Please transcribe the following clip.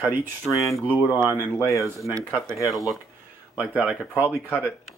Cut each strand, glue it on in layers, and then cut the hair to look like that. I could probably cut it